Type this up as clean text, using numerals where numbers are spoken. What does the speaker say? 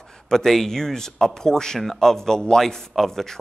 but they use a portion of the life of the truck.